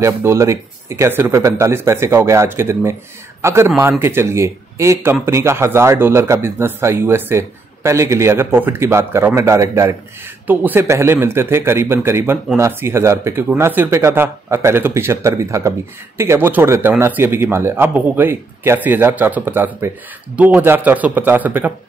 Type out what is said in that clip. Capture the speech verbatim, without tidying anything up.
अब डॉलर इक्यासी रुपए पैंतालीस पैसे का हो गया आज के दिन में। अगर मान के चलिए एक कंपनी का हजार डॉलर का बिजनेस था यूएस से पहले के लिए, अगर प्रॉफिट की बात कर रहा हूं मैं डायरेक्ट डायरेक्ट, तो उसे पहले मिलते थे करीबन करीबन उनासी हजार रुपए, क्योंकि उनासी रुपए का था और पहले तो पिछहत्तर भी था कभी, ठीक है, वो छोड़ देते हैं, उनासी अभी की मान ले, अब हो गई इक्यासी हजार चार सौ पचास रुपए, दो हजार चार सौ पचास रुपए का।